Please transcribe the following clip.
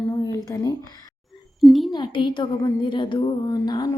ಹೇಳ್ತಾನೆ. ನೀನು ಟೀ ತೊಗೊಬಂದಿರೋದು ನಾನು.